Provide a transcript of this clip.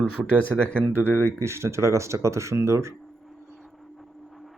ফুটে আছে দেখেন দূরের ওই কৃষ্ণচূড়া গাছটা কত সুন্দর।